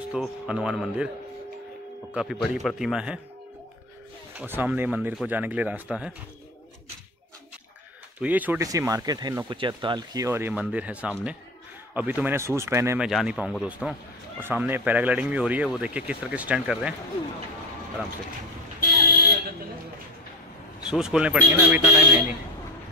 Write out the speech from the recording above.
दोस्तों हनुमान मंदिर और काफ़ी बड़ी प्रतिमा है और सामने मंदिर को जाने के लिए रास्ता है। तो ये छोटी सी मार्केट है नौकुचिया ताल की और ये मंदिर है सामने। अभी तो मैंने शूज़ पहने, मैं जा नहीं पाऊँगा दोस्तों। और सामने पैराग्लाइडिंग भी हो रही है, वो देखिए किस तरह के स्टैंड कर रहे हैं आराम से। शूज़ खोलने पड़ेंगे ना, अभी इतना टाइम है नहीं।